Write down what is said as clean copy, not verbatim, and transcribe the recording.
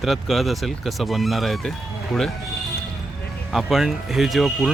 चित्रात कळत असेल कसं बनणार आहे ते. पुढे आपण हे जेव्हा पूर्ण.